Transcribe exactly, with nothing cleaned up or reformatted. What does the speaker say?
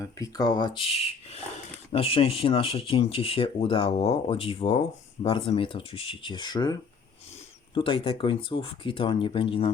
Pikować. Na szczęście nasze cięcie się udało, o dziwo. Bardzo mnie to oczywiście cieszy. Tutaj te końcówki to nie będzie nam.